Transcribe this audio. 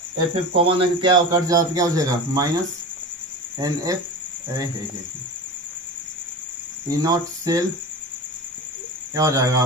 F F common है, क्या cut जाता, क्या हो जाएगा? Minus N F E naught cell क्या हो जाएगा?